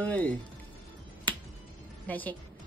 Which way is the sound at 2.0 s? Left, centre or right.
Centre.